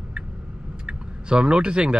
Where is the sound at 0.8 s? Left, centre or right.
Centre.